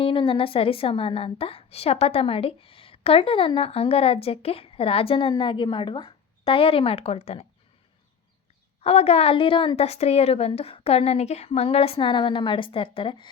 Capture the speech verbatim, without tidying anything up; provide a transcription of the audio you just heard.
ನೀನು ನನ್ನ ಸರಿಸಮಾನ ಅಂತ ಶಪಥ ಮಾಡಿ ಕರ್ಣನನ್ನು ಅಂಗರಾಜ್ಯಕ್ಕೆ ರಾಜನನ್ನಾಗಿ ಮಾಡುವ ತಯಾರಿ ಮಾಡ್ಕೊಳ್ತಾನೆ. ಆವಾಗ ಅಲ್ಲಿರೋ ಅಂಥ ಸ್ತ್ರೀಯರು ಬಂದು ಕರ್ಣನಿಗೆ ಮಂಗಳ ಸ್ನಾನವನ್ನು ಮಾಡಿಸ್ತಾ ಇರ್ತಾರೆ.